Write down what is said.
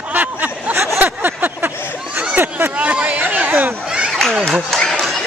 Wrong way anyhow.